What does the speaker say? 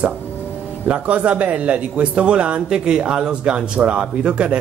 La cosa bella di questo volante è che ha lo sgancio rapido, che adesso